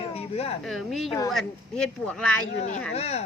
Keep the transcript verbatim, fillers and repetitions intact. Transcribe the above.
ตีเบื่อ เออ มีอยู่อันเฮ็ดปวกลายอยู่นี่หั่น เออ